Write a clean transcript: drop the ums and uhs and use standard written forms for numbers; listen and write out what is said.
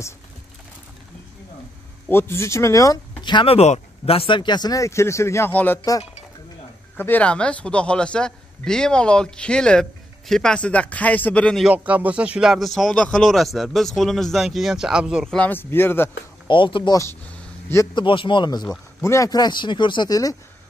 33 million kami bor. Dastavkasini kelishilgan holatda qilib beramiz. Xudo xolasa bemalol kelib tepasida qaysi birini yoqqan bo'lsa, shularni savdo qilaverasizlar. Biz qo'limizdan kelgancha obzor qilamiz. Bu yerda 6 bosh, 7 bosh molimiz bor. Buni ham kurashishini ko'rsataylik.